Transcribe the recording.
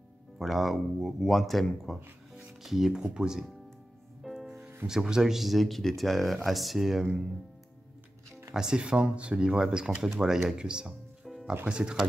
Voilà, ou un thème, quoi, qui est proposé. Donc c'est pour ça que je disais qu'il était assez fin, ce livret, parce qu'en fait, voilà, il n'y a que ça. Après, c'est traduit.